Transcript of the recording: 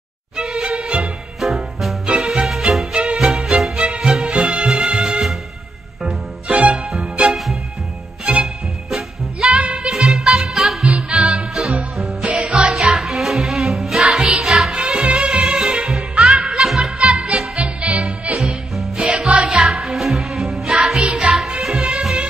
La Virgen va caminando, llegó ya Navidad, a la puerta de Belén, llegó ya Navidad.